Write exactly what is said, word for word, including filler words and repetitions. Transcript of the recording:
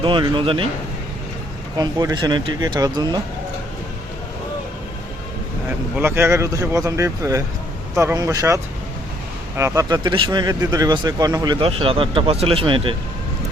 দোনোটি নৌযানই কম্পিটিশনে টিকে থাকার জন্য। ভোলা খেয়াঘাটের উদ্দেশ্যে প্রথম ট্রিপ তরঙ্গ সাত, রাত আটটা তিরিশ মিনিটে। দ্বিতীয় ট্রিপ আছে কর্ণফুলী দশ, রাত আটটা পাঁচচল্লিশ মিনিটে।